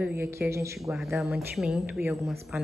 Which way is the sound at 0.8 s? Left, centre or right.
Centre.